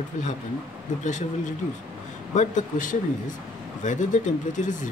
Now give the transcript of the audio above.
What will happen? The pressure will reduce. But the question is whether the temperature is